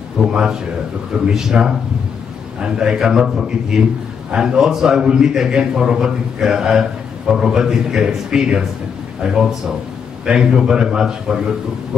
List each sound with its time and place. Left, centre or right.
0.3 s a man's voice: centre